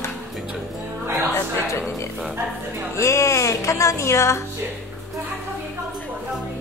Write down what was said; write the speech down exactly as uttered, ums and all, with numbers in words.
对准，要对准一点。耶，看到你了。